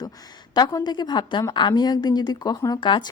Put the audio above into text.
তখন থেকে ভাবতাম আমিও একদিন যদি কখনো কাজ